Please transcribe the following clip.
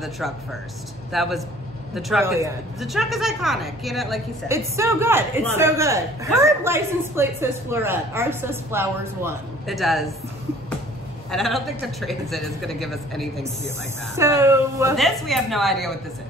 The truck first. That was the truck. Brilliant. The truck is iconic, you know, like you said. It's so good. It's so good. Her license plate says Fleurette. Ours says Flowers One. It does. And I don't think the Transit is going to give us anything cute like that. So this, we have no idea what this is.